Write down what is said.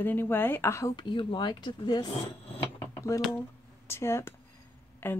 But anyway, I hope you liked this little tip and